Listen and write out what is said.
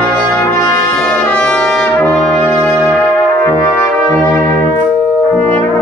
(no speech)